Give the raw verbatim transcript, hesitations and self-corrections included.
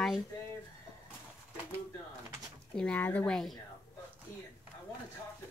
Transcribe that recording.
Dave, they've moved on. I'm out of the way. Now. Ian, I want to talk to